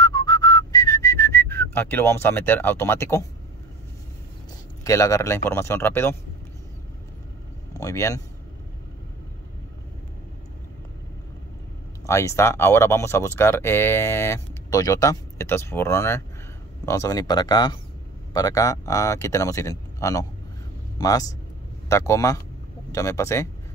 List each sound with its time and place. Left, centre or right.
0.0 s whistling: centre
4.8 s speech: centre
7.7 s speech: centre
12.1 s speech: centre